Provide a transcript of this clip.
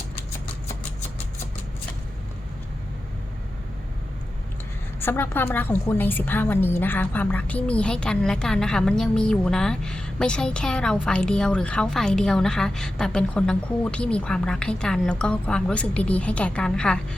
สำหรับความรักของคุณใน 15 วันนี้นะคะ ความรักที่มีให้กันและกันนะคะ มันยังมีอยู่นะ ไม่ใช่แค่เราฝ่ายเดียวหรือเขาฝ่ายเดียวนะคะ แต่เป็นคนทั้งคู่ที่มีความรักให้กัน แล้วก็ความรู้สึกดีๆให้แก่กันค่ะ